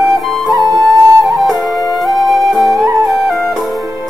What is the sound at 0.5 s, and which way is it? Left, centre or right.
Flute, right.